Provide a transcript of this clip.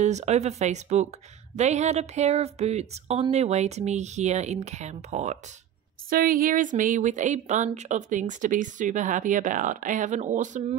Over Facebook, they had a pair of boots on their way to me here in Kampot. So here is me with a bunch of things to be super happy about. I have an awesome